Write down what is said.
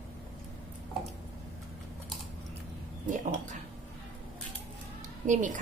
นี่ออกค่ะ นี่มี